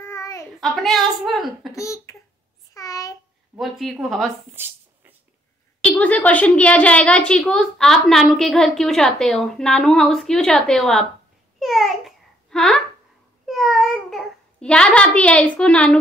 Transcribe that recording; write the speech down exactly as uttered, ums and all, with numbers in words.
अपने हाउस बोल। बोल चीकू हाउस। चीकू से क्वेश्चन किया जाएगा। चीकू, आप नानू के घर क्यों जाते हो? नानू हाउस क्यों जाते हो आप? हाँ, याद आती है इसको नानू।